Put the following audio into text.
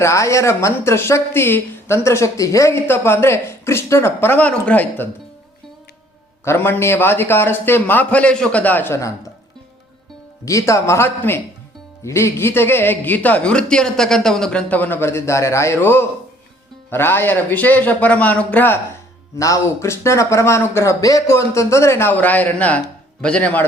ರಾಯರ ಮಂತ್ರಶಕ್ತಿ, ತಂತ್ರಶಕ್ತಿ ಹೇಗಿತ್ತಪ್ಪ ಅಂದರೆ ಕೃಷ್ಣನ ಪರಮಾನುಗ್ರಹ ಇತ್ತಂತ. ಕರ್ಮಣ್ಯೇ ವಾಧಿಕಾರಸ್ಥೆ ಮಾಫಲೇಶು ಕದಾಚನ ಅಂತ. ಗೀತಾ ಮಹಾತ್ಮೆ, ಇಡೀ ಗೀತೆಗೆ ಗೀತಾ ವಿವೃತ್ತಿ ಅನ್ನತಕ್ಕಂಥ ಒಂದು ಗ್ರಂಥವನ್ನು ಬರೆದಿದ್ದಾರೆ ರಾಯರು. ರಾಯರ ವಿಶೇಷ ಪರಮಾನುಗ್ರಹ, ನಾವು ಕೃಷ್ಣನ ಪರಮಾನುಗ್ರಹ ಬೇಕು ಅಂತಂತಂದ್ರೆ ನಾವು ರಾಯರನ್ನ ಭಜನೆ ಮಾಡಬೇಕು.